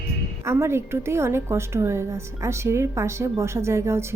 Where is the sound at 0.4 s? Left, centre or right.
Right.